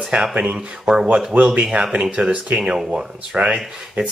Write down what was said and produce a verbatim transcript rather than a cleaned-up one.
Happening or what will be happening to this King of Wands, right? It's